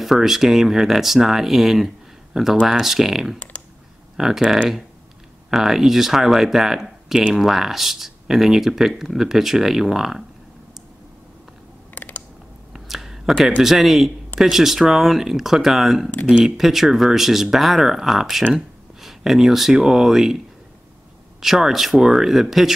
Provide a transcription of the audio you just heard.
First game here that's not in the last game. Okay, you just highlight that game last, and then you can pick the pitcher that you want. Okay, if there's any pitches thrown, click on the pitcher versus batter option, and you'll see all the charts for the pitcher.